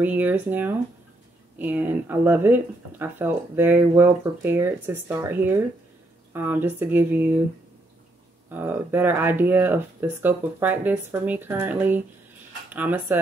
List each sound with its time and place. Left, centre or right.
0.0 s speech: centre
8.5 s speech: centre